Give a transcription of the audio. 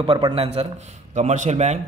ऊपर पढ़ना है answer. Commercial bank.